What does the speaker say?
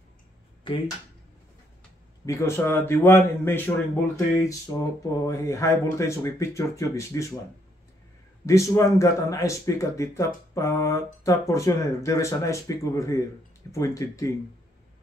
Okay, because the one in measuring voltage of a high voltage of a picture tube is this one. This one got an ice pick at the top portion here. There is an ice pick over here, a pointed thing.